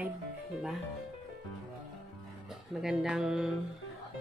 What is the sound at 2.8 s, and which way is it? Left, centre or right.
Speech, centre.